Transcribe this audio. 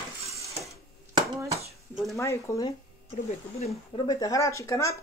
Ось, бо немає коли робити. Будемо робити гарячі канапки.